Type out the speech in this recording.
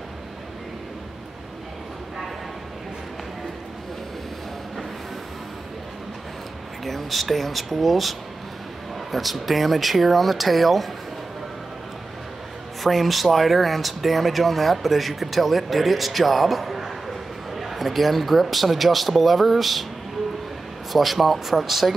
Again, stand spools. Got some damage here on the tail. Frame slider and some damage on that, but as you can tell, it did its job. And again, grips and adjustable levers. Flush mount front signal.